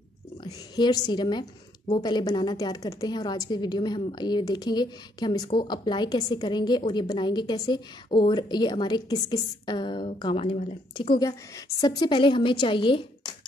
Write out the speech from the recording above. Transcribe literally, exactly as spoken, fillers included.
Hair serum है वो पहले बनाना तैयार करते हैं। और आज के वीडियो में हम ये देखेंगे कि हम इसको अप्लाई कैसे करेंगे और ये बनाएंगे कैसे और ये हमारे किस किस आ, काम आने वाला है। ठीक हो गया। सबसे पहले हमें चाहिए।